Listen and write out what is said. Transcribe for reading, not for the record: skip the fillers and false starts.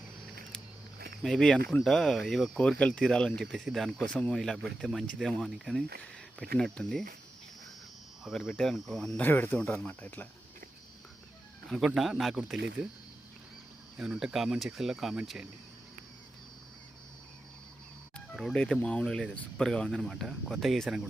Maybe అనుకుంటా ఏవో కోరికలు తీరాలని చెప్పేసి దానికోసం ఇలా పెడితే మంచిదేమో అని కానీ పెట్టినట్టుంది. ఒకరు పెట్టారనుకో అందరూ పెడుతూ ఉంటారు అనమాట ఇట్లా అనుకుంటున్నా, నాకు కూడా తెలియదు. ఏమైనా ఉంటే కామెంట్ సెక్షన్లో కామెంట్ చేయండి. రోడ్డు అయితే మామూలుగా లేదు, సూపర్గా ఉందన్నమాట. కొత్తగా వేసారు అనుకుంటా.